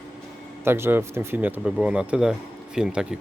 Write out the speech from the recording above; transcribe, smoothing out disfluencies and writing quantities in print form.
Także w tym filmie to by było na tyle. Film taki.